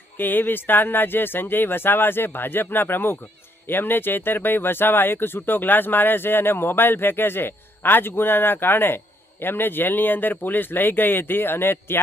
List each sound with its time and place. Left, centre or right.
0.2 s speech: left